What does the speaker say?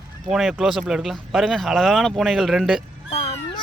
பூனையை க்ளோஸ்அப்பில் எடுக்கலாம். பாருங்கள், அழகான பூனைகள் ரெண்டு.